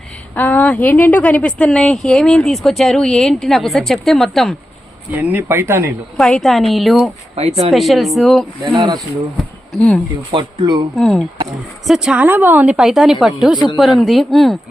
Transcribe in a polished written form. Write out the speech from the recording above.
ఏంటేంటో కనిపిస్తున్నాయి, ఏమేం తీసుకొచ్చారు ఏంటి నాకు ఒకసారి చెప్తే మొత్తం. ఇవన్నీ పైతానీలు. పైతానీలు, స్పెషల్స్, బెనారస్లు, ఇవి పట్లు. సో చాలా బాగుంది పైథానీ పట్టు, సూపర్ ఉంది.